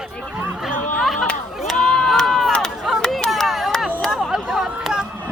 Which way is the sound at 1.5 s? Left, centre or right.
Centre.